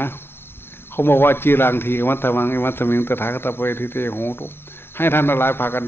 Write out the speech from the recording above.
เขาบอกว่าจีรังทีมัตถมังมัตถมิงตถาคตเปทิเตโหตุให้ท่านทั้งหลายพากัน